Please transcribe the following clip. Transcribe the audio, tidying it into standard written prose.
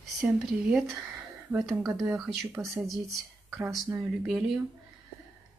Всем привет! В этом году я хочу посадить красную лобелию.